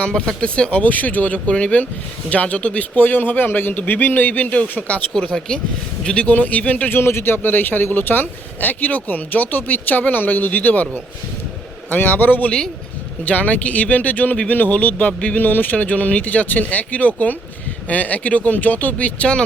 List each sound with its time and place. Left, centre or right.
0.0 s speech: centre
6.0 s a man's voice: centre
6.2 s speech: left
6.9 s speech: left
7.3 s speech: left
11.9 s speech: left
15.4 s speech: left